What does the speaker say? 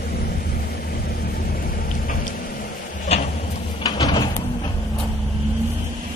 (no speech)